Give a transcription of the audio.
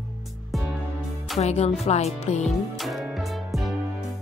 Dragonfly Plane.